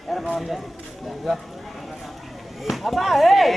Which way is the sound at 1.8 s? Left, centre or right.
Centre.